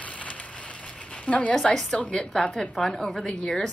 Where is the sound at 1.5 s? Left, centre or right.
Centre.